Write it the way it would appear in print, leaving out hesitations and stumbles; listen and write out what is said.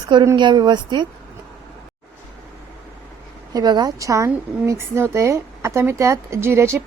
करून घ्या व्यवस्थित. हे बघा, छान मिक्स होते. आता मी त्यात जिऱ्याची